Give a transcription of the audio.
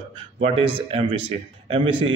What is MVC? MVC